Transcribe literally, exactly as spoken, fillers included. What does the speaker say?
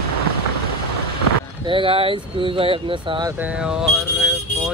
Hey guys, Piyush भाई अपने साथ हैं और बहुत।